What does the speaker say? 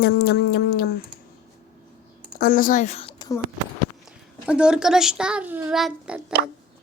Yam yam yam yam. Ana sayfa, tamam. Hadi arkadaşlar.